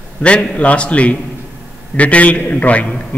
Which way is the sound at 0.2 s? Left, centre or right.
Centre.